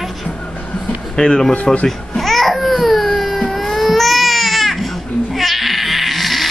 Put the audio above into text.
Hey, little Miss Fussy.